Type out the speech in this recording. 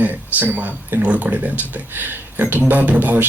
Cinema ಇನ್ನು ಉಳ್ಕೊಂಡಿದೆ ಅನ್ಸುತ್ತೆ. ಈಗ ತುಂಬಾ ಪ್ರಭಾವ.